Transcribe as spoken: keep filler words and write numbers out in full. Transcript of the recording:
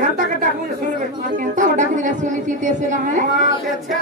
କେନ୍ତା କେ ଡାକୁଛି ଶୁଣବେ। আর କେନ୍ତା ଡାକିଦେଲେ ଶୁଣିଥିତେ ସେଟା। ହଁ, ସେ।